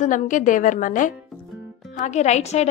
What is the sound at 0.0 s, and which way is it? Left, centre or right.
A woman's voice, left.